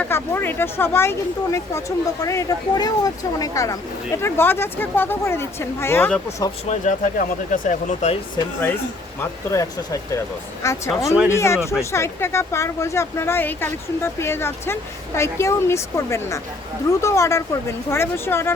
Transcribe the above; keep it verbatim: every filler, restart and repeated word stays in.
কাপড়, এটা সবাই কিন্তু অনেক পছন্দ করে, এটা পরেও হচ্ছে অনেক আরাম। এটা গজ আজকে কত করে দিচ্ছেন ভাইয়া? গজ আপু সবসময় যা থাকে আমাদের কাছে এখনো তাই সেম প্রাইস, মাত্র একশো ষাট টাকা গজ। আচ্ছা, অনলি একশো ষাট টাকা পার গজে আপনারা এই কালেকশনটা পেয়ে যাচ্ছেন, তাই কেউ মিস করবেন না, দ্রুত অর্ডার করবেন, ঘরে বসে অর্ডার।